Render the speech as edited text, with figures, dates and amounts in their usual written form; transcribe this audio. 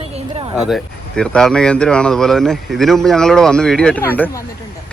അതെ, തീർത്ഥാടന കേന്ദ്രമാണ്. അതുപോലെ തന്നെ ഇതിനു മുമ്പ് ഞങ്ങളിവിടെ വന്ന് വീഡിയോ ഇട്ടിട്ടുണ്ട്.